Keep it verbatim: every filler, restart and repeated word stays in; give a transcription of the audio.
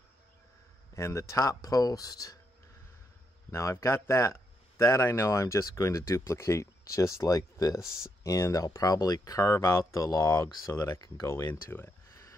And the top post, now I've got that, that I know I'm just going to duplicate just like this, and I'll probably carve out the log so that I can go into it.